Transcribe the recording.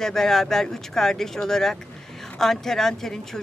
Beraber üç kardeş olarak Anter Anter'in çocuğu.